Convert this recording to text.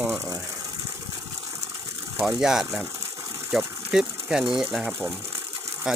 ขออนุญาตนะครับ จบคลิปแค่นี้นะครับผม